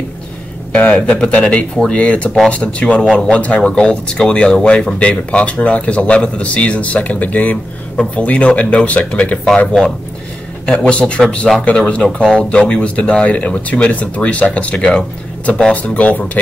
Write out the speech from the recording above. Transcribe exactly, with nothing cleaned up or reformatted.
Uh, but then at eight forty-eight, it's a Boston two on one one-timer goal that's going the other way from David Pastrnak, his eleventh of the season, second of the game, from Foligno and Nosek to make it five one. At whistle trip Zacha, there was no call, Domi was denied, and with two minutes and three seconds to go, it's a Boston goal from